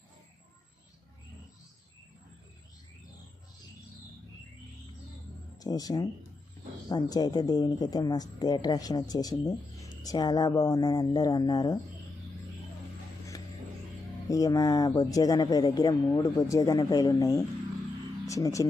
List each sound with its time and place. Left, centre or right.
5.5 s speech: centre
14.3 s speech: centre